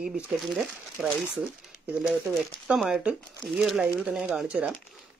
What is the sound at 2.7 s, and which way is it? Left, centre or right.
Speech, right.